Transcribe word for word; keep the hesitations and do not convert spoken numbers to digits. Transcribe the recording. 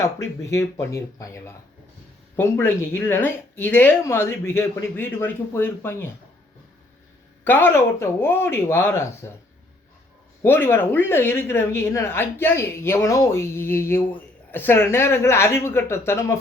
அப்படி பிஹேவ் பண்ணியிருப்பாங்களா? பொம்பளைங்க இல்லைன்னா இதே மாதிரி பிஹேவ் பண்ணி வீடு வரைக்கும் போயிருப்பாங்க. காரை ஒருத்தன் ஓடி வாரா சார், ஓடி வர உள்ளே இருக்கிறவங்க என்ன ஐயா எவனோ சில நேரங்களில் அறிவு கட்டத்தனமாக.